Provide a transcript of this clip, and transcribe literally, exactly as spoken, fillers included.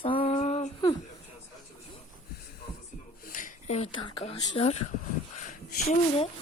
Tamam. Evet arkadaşlar. Şimdi.